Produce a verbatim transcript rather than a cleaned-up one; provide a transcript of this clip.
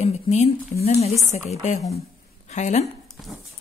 M اتنين ان أنا لسه جايباهم حالا.